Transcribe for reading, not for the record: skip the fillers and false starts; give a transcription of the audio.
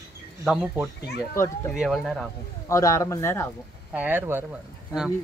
தம்மு போட்டீங்க. போட்டுட்டோம். இது எவ்வளவு நேரம் ஆகும்? ஒரு அரை மணி நேரம் ஆகும். ஹேர் வரும்.